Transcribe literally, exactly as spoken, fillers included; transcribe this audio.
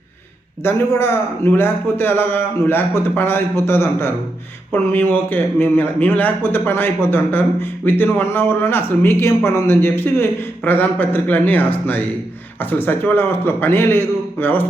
దాన్ని కూడా నువ్వు లేకపోతే ఎలాగా, నువ్వు లేకపోతే పని అయిపోతుంది అంటారు. ఇప్పుడు మేము ఓకే, మేము మేము లేకపోతే పని అయిపోద్ది అంటారు. With in one అవర్లోనే అసలు మీకేం పని ఉందని చెప్పి ప్రధాన పత్రికలన్నీ వేస్తున్నాయి. అసలు సచివాలయ వ్యవస్థలో పనే లేదు, వ్యవస్థ.